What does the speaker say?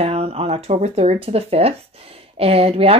On October 3rd to the 5th. And we